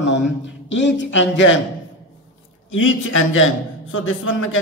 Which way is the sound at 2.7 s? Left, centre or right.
Left.